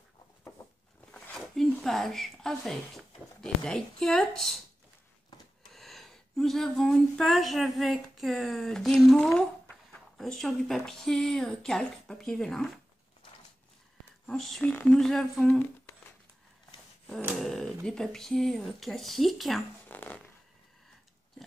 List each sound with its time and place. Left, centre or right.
1.3 s a sound: centre
1.8 s speech: centre
5.7 s speech: centre
14.2 s speech: centre
14.6 s a woman's voice: centre
17.4 s speech: centre
19.9 s a sound: left